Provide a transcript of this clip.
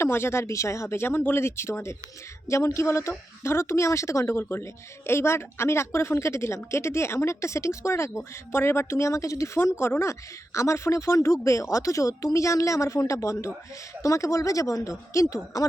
মজাদার বিষয় হবে। যেমন বলে দিচ্ছি তোমাদের, যেমন কি বলো তো, ধরো তুমি আমার সাথে গন্ডগোল করলে, এইবার আমি রাগ করে ফোন কেটে দিলাম, কেটে দিয়ে এমন একটা সেটিংস করে রাখবো, পরের বার তুমি আমাকে যদি ফোন করো না, আমার ফোনে ফোন ঢুকবে, অথচ তুমি জানলে আমার ফোনটা বন্ধ, তোমাকে বলবে যে বন্ধ, কিন্তু আমার।